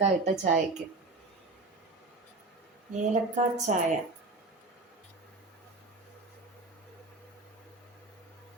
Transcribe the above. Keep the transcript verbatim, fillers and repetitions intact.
ഇട്ട ചായക്ക്. ഏലക്ക ചായ.